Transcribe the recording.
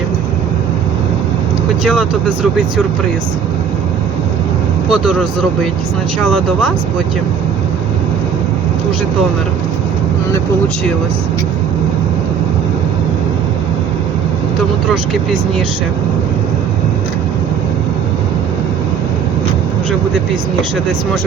Хотіла тобі зробити сюрприз. Подорож зробити. Спочатку до вас, потім у Житомир. Не вийшло. Тому трошки пізніше. Вже буде пізніше, десь може.